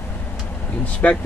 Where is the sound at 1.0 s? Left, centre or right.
Left.